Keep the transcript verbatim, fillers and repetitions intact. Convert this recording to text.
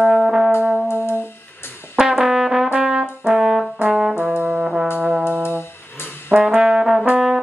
(no speech)